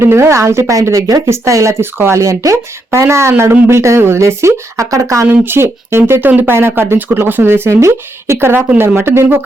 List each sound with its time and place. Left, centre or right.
0.0 s speech: right
5.3 s speech: right